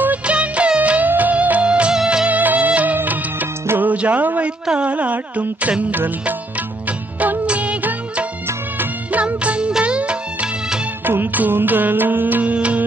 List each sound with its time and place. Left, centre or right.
0.0 s music of bollywood: right
2.2 s music: right
3.0 s music of bollywood: right
3.8 s music: right
7.4 s music: right
11.1 s music: right